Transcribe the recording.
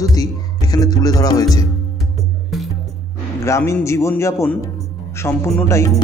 পদ্ধতি এখানে তুলে ধরা হয়েছে। গ্রামীণ জীবনযাপন সম্পূর্ণটাই।